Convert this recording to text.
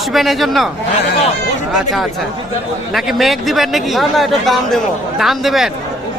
আসবেন এই জন্য? আচ্ছা আচ্ছা, নাকি মেঘ দিবেন নাকি? না না, এটা দাম দেবো। দাম দেবেন।